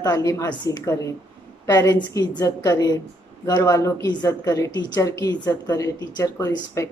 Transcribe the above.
तालीम हासिल करें, पेरेंट्स की इज्जत करें, घर वालों की इज्जत करें, टीचर की इज्जत करें, टीचर को रिस्पेक्ट।